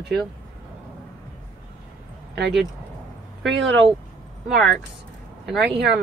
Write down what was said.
You. And I did three little marks, and right here on